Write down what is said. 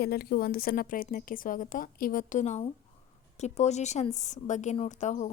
ಎಲ್ಲರಿಗೂ ಒಂದು ಸಣ್ಣ ಪ್ರಯತ್ನಕ್ಕೆ ಸ್ವಾಗತ. ಇವತ್ತು ನಾವು ಪ್ರಿಪೋಸಿಷನ್ಸ್ ಬಗ್ಗೆ ನೋಡ್ತಾ ಹೋಗೋಣ.